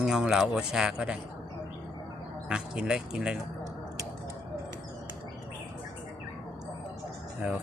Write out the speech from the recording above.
ยองเหลาโอชาก็ได้ นะกินเลยกินเลยลูก โอ